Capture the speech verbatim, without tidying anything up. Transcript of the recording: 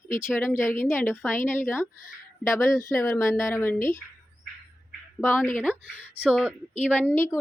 ఇచ్చేయడం జరిగింది. అండ్ ఫైనల్గా డబల్ ఫ్లేవర్ మందారం అండి, బాగుంది కదా. సో ఇవన్నీ కూడా.